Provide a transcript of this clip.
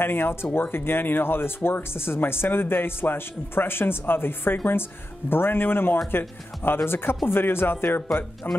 Heading out to work again. You know how this works. This is my scent of the day slash impressions of a fragrance, brand new in the market. There's a couple videos out there, but I'm